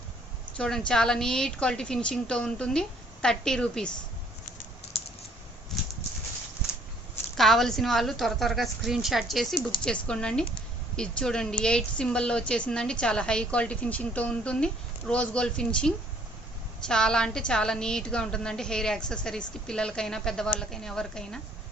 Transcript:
చూడండి, చాలా neat quality ఫినిషింగ్తో ఉంటుంది. 30 రూపీస్. కావలసిన వాళ్ళు త్వర త్వరగా స్క్రీన్ షాట్ చేసి బుక్ చేసుకోండి. ఇది చూడండి, 8 సింబల్లో వచ్చేసిందండి. చాలా హై క్వాలిటీ ఫినిషింగ్తో ఉంటుంది. Rose gold finishing చాలా అంటే చాలా నీట్గా ఉంటుందండి. హెయిర్ యాక్సెసరీస్కి పిల్లలకైనా పెద్దవాళ్ళకైనా ఎవరికైనా.